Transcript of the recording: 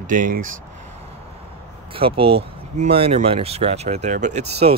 Dings. Couple minor, minor scratch right there, but it's so